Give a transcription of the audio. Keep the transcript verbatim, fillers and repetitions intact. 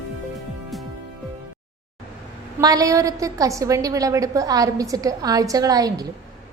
മലയോരത്ത് കശുവണ്ടി വിളവെടുപ്പ് ആരംഭിച്ചിട്ട് ആഴ്ചകളായെങ്കിലും.